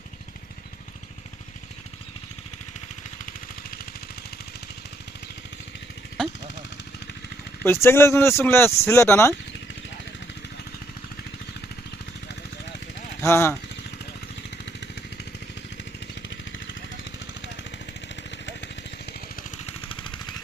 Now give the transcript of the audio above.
ওই চেংলে চেংলে সিলেটা না? হ্যাঁ হ্যাঁ।